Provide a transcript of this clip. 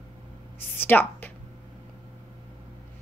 Stop.